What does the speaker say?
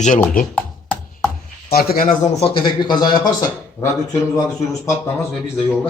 Güzel oldu. Artık en azından ufak tefek bir kaza yaparsak radyatörümüz patlamaz ve biz de yolda.